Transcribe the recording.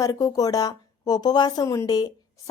వరకు కూడా ఉపవాసం ఉండి.